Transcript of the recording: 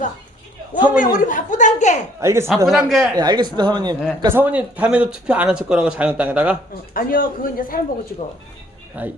사모님. 우리 바쁘단 게. 알겠습니다. 바쁘단 게. 예, 알겠습니다, 사모님. 그러니까 사모님 다음에도 투표 안 하실 거라고 자유한국당에다가. 아니요, 그건 이제 사람 보고 찍어. 아,